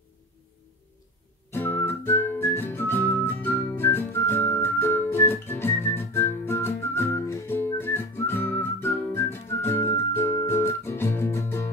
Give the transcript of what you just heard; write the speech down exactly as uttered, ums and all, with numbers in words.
(no speech)